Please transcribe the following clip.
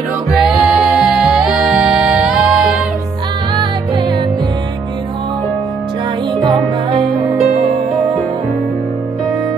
Little grace. I can't make it home, trying on my own.